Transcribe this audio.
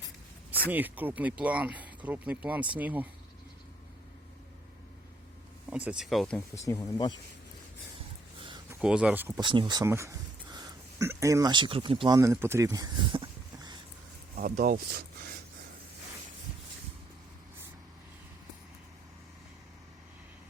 Сніг, крупний план снігу. Це цікаво тим, хто снігу не бачив. В кого зараз купа снігу самих. Їм наші крупні плани не потрібні. Adult.